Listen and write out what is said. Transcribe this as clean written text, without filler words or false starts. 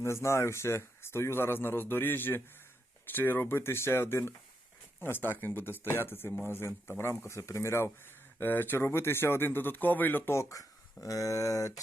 Не знаю ще, стою зараз на роздоріжжі, чи робити ще один. Ось так він буде стояти, цей магазин. Там рамка, все приміряв. Чи робити ще один додатковий льоток.